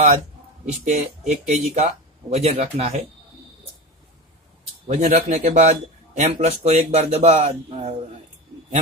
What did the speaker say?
बाद इस पे 1 kg का वजन रखना है। वजन रखने के बाद M+ को एक बार दबा,